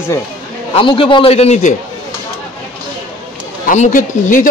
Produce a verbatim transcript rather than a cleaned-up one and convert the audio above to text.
আম্মুকে বলো এটা নিতে, আম্মুকে নিতে।